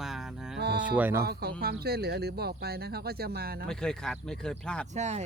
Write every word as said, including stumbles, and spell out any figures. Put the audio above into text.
มานะฮะ พอ มาช่วยเนาะ พอขอความช่วยเหลือหรือบอกไปนะเขาก็จะมาเนาะ ไม่เคยขาดไม่เคยพลาด ใช่